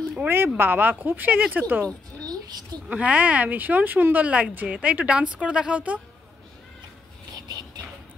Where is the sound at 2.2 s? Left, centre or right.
Right.